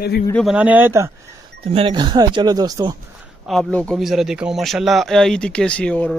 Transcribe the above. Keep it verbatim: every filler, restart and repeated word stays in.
मैं भी वीडियो बनाने आया था तो मैंने कहा चलो दोस्तों आप लोगों को भी ज़रा दिखाऊँ। माशाल्लाह ईद कैसी और।